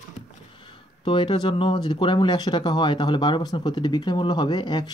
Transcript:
তো এটার জন্য যদি ক্রয় মূল্য 100 টাকা হয় তাহলে 12% প্রতিটি বিক্রয় মূল্য হবে।